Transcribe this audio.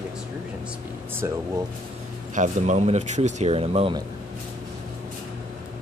Extrusion speed. So we'll have the moment of truth here in a moment.